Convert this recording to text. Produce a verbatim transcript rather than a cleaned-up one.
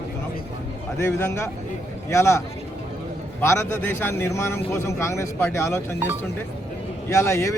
అదేవిధంగా ఇవాళ భారతదేశాన్ని నిర్మాణం కోసం కాంగ్రెస్ పార్టీ ఆలోచన చేస్తుంటే ఇవాళ ఏ.